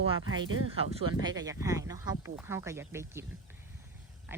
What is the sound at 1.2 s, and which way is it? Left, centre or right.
Speech, centre.